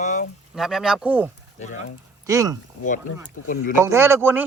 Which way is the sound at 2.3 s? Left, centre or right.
Centre.